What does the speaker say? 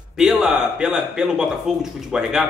Pelo Botafogo de Futebol Regatas.